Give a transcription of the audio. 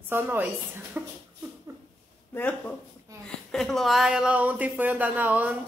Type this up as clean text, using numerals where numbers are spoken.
Só nós. Né, Elô? Ela ontem foi andar na orla, não.